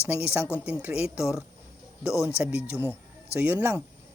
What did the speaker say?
Ng isang content creator doon sa video mo. So yun lang.